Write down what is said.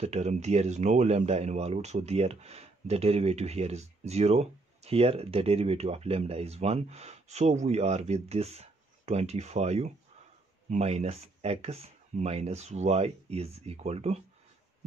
Term there is no lambda involved, so there the derivative here is 0. Here the derivative of lambda is 1. So we are with this 25 minus x minus y is equal to